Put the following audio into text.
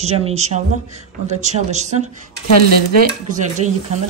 İnşallah. O da çalışsın. Telleri de güzelce yıkanır.